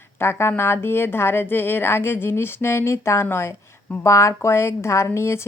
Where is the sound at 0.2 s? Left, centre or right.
Left.